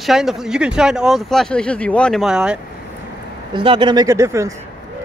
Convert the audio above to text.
You can shine all the flashlights you want in my eye. It's not gonna make a difference.